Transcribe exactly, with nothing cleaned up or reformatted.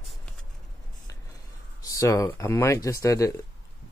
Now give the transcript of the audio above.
So I might just edit.